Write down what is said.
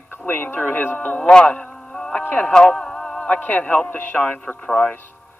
Clean through His blood. I can't help to shine for Christ.